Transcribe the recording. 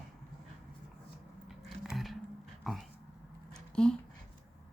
R, O. I.